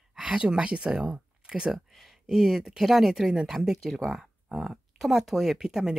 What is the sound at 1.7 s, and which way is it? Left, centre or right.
Speech, centre.